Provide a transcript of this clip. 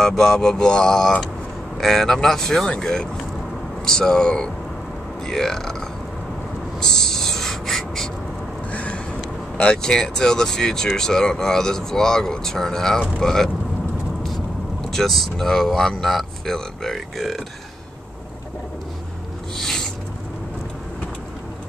Blah, blah, blah. And I'm not feeling good. So, yeah. I can't tell the future, so I don't know how this vlog will turn out, but just know I'm not feeling very good.